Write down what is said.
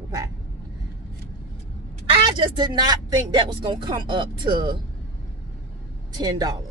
Pie. I just did not think that was going to come up to $10.